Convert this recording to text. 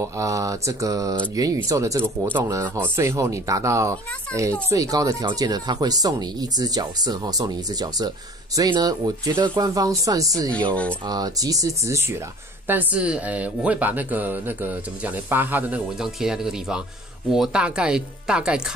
这个元宇宙的这个活动呢，最后你达到最高的条件呢，他会送你一只角色哈，送你一只角色。所以呢，我觉得官方算是有及时止血啦。但是我会把那个怎么讲呢？巴哈的那个文章贴在那个地方，我大概看。